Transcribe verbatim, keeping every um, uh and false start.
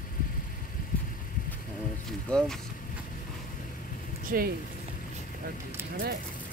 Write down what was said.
I want some gloves. Jeez. Okay, got it.